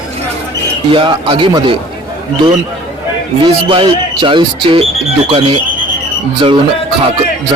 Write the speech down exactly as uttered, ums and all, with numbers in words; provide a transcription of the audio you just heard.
या आगीमध्ये दोन वीस बाय चाळीसचे दुकाने जळून खाक.